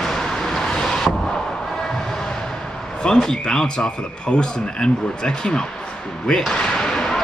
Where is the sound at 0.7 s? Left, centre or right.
Centre.